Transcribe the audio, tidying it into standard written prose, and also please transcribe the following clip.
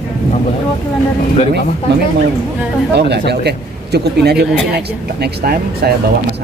Perwakilan dari Mami mau? Oh, nggak ada. Oke, cukup ini aja mungkin next time saya bawa Mas.